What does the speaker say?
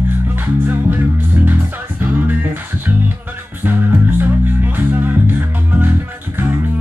Luz eu sim, só estou desistindo. Olho pro céu, vejo soluçar. Uma lágrima que cai.